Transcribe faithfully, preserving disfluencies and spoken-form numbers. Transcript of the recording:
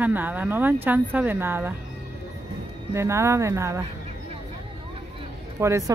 Nada, no dan chance de nada. De nada, de nada. Por eso.